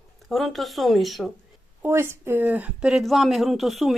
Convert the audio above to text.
ґрунтосумішу. Ось перед вами ґрунтосуміш.